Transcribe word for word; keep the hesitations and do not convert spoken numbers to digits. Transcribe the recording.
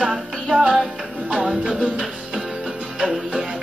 Yard on the loose. Oh yeah.